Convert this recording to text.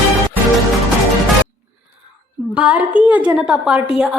ಭಾರತೀಯ ಜನತಾ ಪಾರ್ಟಿಯ.